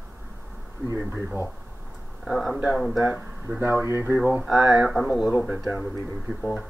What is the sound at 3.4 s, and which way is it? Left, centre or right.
Speech, right.